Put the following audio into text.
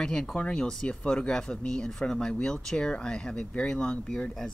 Right-hand corner, you'll see a photograph of me in front of my wheelchair. I have a very long beard as